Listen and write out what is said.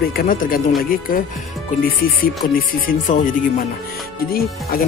Karena tergantung lagi ke kondisi sip, kondisi sinso, jadi gimana. Jadi agar